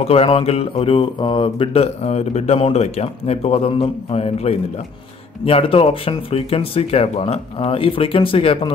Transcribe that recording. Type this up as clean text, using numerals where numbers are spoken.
നമുക്ക് വേണമെങ്കിൽ ഒരു ബിഡ് എമൗണ്ട് വയ്ക്കാം. ഞാൻ ഇപ്പോൾ അതൊന്നും എന്റർ ചെയ്യുന്നില്ല. ഇനി അടുത്ത ഓപ്ഷൻ ഫ്രീക്വൻസി ക്യാപ്പാണ്. ഈ ഫ്രീക്വൻസി ക്യാപ്പ് എന്ന്